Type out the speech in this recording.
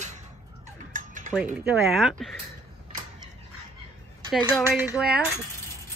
Waiting to go out. You guys all ready to go out?